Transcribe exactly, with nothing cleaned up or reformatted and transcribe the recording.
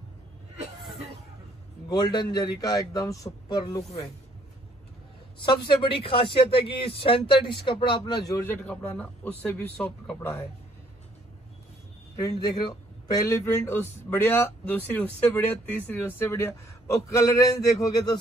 Golden जरी का एकदम super look में। सबसे बड़ी खासियत है कि सिंथेटिक्स कपड़ा अपना जॉर्जेट कपड़ा ना उससे भी सॉफ्ट कपड़ा है। प्रिंट देख रहे हो, पहली प्रिंट उस बढ़िया, दूसरी उससे बढ़िया, तीसरी उससे बढ़िया, और कलर रेंज देखोगे तो।